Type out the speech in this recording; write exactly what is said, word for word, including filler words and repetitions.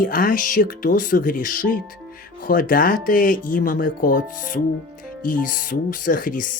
И аще кто согрешит, ходатая имамы ко Отцу Иисуса Христа.